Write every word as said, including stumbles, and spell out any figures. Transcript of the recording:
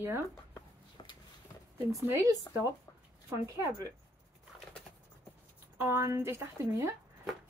Hier den Snail Stop von Kerbel. Und ich dachte mir,